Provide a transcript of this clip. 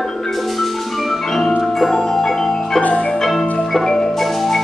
(no speech)